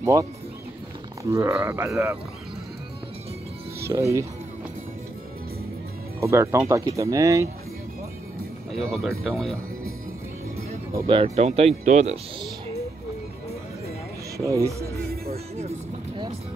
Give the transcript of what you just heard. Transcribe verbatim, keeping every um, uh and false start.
Bota. Isso aí. Robertão tá aqui também. Aí o Robertão aí, ó. Robertão tá em todas. Isso aí.